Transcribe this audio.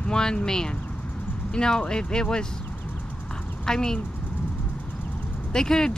One man. You know, if it was, I mean, they could have